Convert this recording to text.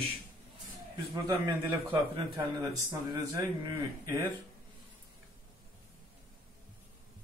Biz burada Mendeleev-Clapeyron tənliyinə də istinad edəcəyik. Nü R.